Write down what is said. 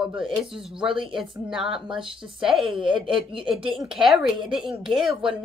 But it's just really, it's not much to say. It didn't carry. It didn't give when